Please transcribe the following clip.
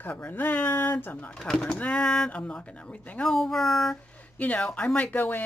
Covering that. I'm not covering that. I'm knocking everything over. You know, I might go in.